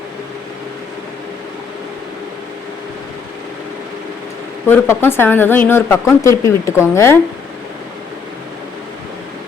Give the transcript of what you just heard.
ஒரு பக்கம் செவந்ததும் இன்னொரு பக்கம் திருப்பி விட்டுக்கோங்க.